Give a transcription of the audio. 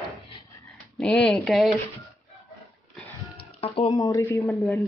Nih guys, aku mau review mendoan.